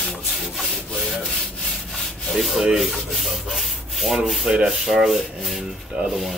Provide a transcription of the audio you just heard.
What schools did they play at? They played. One of them played at Charlotte, and the other one.